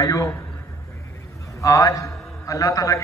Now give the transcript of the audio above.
भाइयों, आज अल्लाह ताला।